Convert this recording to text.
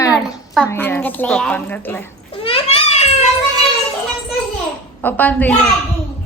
ಪಪ್ಪನ್ ಗತ್ಲೆ. ಪಪ್ಪನ್ ಗತ್ಲೆ. ಪಪ್ಪನ್.